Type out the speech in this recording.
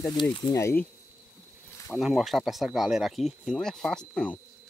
Direitinho aí, pra nós mostrar pra essa galera aqui, que não é fácil não.